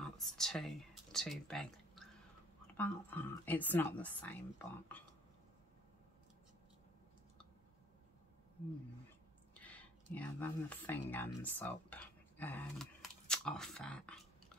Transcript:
That's too big. What about that? It's not the same, but yeah, then the thing ends up off it.